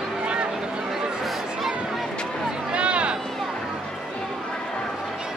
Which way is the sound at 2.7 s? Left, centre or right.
Right.